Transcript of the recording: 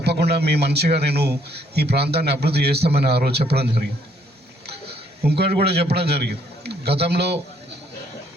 తప్పకుండా మీ మనిషిగా నేను ఈ ప్రాంతాన్ని అభివృద్ధి చేస్తామని ఆ రోజు చెప్పడం జరిగింది. ఇంకోటి కూడా చెప్పడం జరిగింది. గతంలో.